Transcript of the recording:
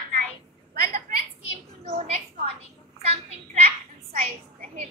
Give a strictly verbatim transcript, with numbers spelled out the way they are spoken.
Night, when the prince came to know next morning, something cracked inside him.